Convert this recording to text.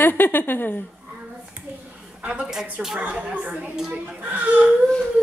I look extra pregnant after I've eaten a big meal.